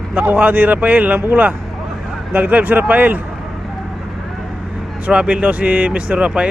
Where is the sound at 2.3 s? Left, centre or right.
Right.